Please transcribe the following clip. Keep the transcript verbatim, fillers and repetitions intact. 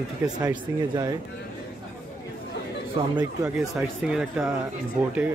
থেকে সাইট সিইংয়ে যায়। সো আমরা একটু আগে সাইট সিইংয়ের একটা বোটে।